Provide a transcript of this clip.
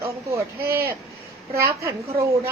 องค์ตรวจเทพ รับขันครูนะ